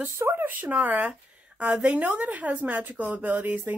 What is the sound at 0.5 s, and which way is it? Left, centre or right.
A woman's voice, right.